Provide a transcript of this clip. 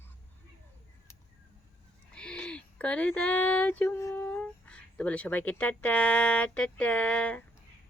করে দাও চুমু। তো বলে সবাইকে টাটা টাটা।